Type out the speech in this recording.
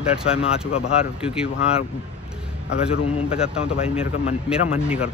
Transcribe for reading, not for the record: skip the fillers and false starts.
That's why मैं आ चुका बाहर, क्योंकि वहाँ अगर जो रूम वूम पे जाता हूँ तो भाई मेरा मन नहीं करता।